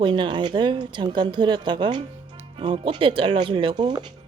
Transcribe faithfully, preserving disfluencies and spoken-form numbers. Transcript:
있는 아이들 잠깐 들였다가 어, 꽃대 잘라주려고.